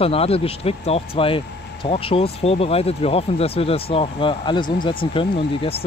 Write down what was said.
Nadel gestrickt, auch zwei Talkshows vorbereitet. Wir hoffen, dass wir das auch alles umsetzen können und die Gäste.